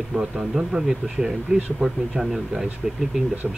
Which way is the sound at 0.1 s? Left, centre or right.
Centre.